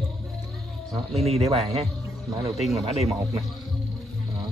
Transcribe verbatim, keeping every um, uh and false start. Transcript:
Đó, mini để bàn ha. Mã đầu tiên là mã D một nè. Đó.